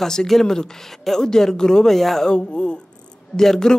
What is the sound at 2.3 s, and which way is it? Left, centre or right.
Speech, left.